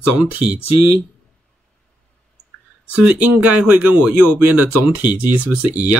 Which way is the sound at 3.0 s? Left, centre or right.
Right.